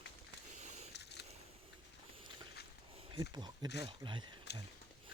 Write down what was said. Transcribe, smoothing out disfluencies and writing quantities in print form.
เห็ดปวกก็จะออกหลายแท้